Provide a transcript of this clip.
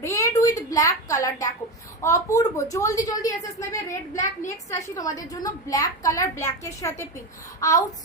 Red with black colour দেখো, অপূর্ব। জলদি জলদি এসএস নেবে, red black. Next আসি তোমাদের জন্য ব্ল্যাক কালার, ব্ল্যাকের সাথে পিঙ্ক। আউট।